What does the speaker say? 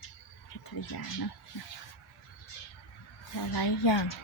แคทลียาเนาะ หลายๆ อย่าง